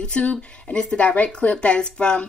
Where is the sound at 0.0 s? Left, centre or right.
Left.